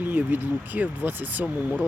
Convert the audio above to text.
Від Луки в 27-му.